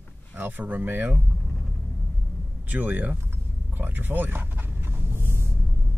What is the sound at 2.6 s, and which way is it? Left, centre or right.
Speech, right.